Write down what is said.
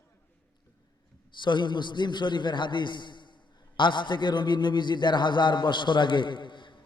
সহিহ মুসলিম শরীফের হাদিস, আজ থেকে নবীজি 1500 বছর আগে।